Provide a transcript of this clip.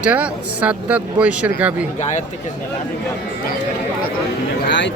এটা 7 দাঁত বয়সের গাভী। গায়ের থেকে গায়ে।